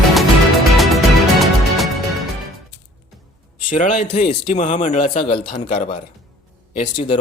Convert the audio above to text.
शिराळा येथे ST महामंडळाचा गलथान कारभार. ST.